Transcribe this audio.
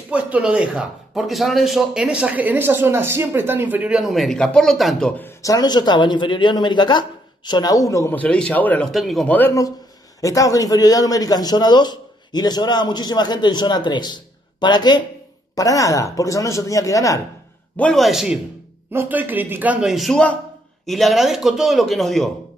Puesto lo deja, porque San Lorenzo en esa zona siempre está en inferioridad numérica. Por lo tanto, San Lorenzo estaba en inferioridad numérica acá, zona 1, como se le dice ahora a los técnicos modernos, estaba en inferioridad numérica en zona 2 y le sobraba muchísima gente en zona 3. ¿Para qué? Para nada, porque San Lorenzo tenía que ganar. Vuelvo a decir, no estoy criticando a Insúa y le agradezco todo lo que nos dio.